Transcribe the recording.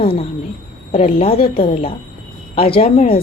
नामे Pralhad तरला Ajamil.